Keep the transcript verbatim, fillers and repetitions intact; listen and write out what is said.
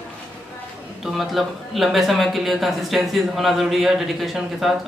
तो मतलब लंबे समय के लिए कंसिस्टेंसी होना ज़रूरी है डेडिकेशन के साथ।